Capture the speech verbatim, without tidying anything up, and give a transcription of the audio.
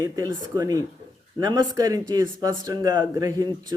తెలుసుకొని నమస్కరించి స్పష్టంగా గ్రహించు.